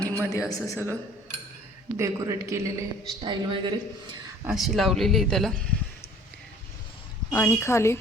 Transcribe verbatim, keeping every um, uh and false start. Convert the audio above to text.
आणि मध्ये असं सगळं डेकोरेट केलेलं आहे, स्टाईल वगैरे अशी लावलेली आहे त्याला. आणि खाली.